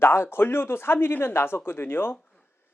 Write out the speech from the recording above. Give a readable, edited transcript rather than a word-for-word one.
걸려도 3일이면 나섰거든요.